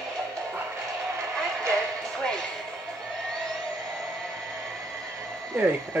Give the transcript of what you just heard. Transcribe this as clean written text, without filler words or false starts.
Access granted. Yay,